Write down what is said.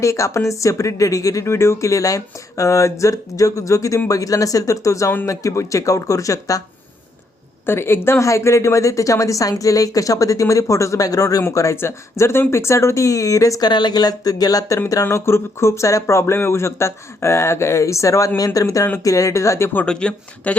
एक आपण separate dedicated video केलेला आहे, जर जो जो की तुम्ही बघितला नसेल तर तो जाऊन नक्की चेकआउट करू शकता. तर एकदम हाय क्वालिटीमध्ये त्याच्यामध्ये सांगितलेलं आहे कशा पद्धतीमध्ये फोटोचं बॅकग्राऊंड रिमूव्ह करायचं. जर तुम्ही पिक्सार्टवरती इरेज करायला गेलात तर मित्रांनो, खूप खूप साऱ्या प्रॉब्लेम येऊ शकतात. सर्वात मेन तर मित्रांनो, क्लॅरिटी जाते फोटोची. त्याच्या.